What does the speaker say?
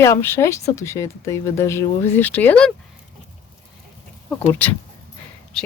Miałam 6, co tu się tutaj wydarzyło? Jest jeszcze jeden? O kurczę. Czy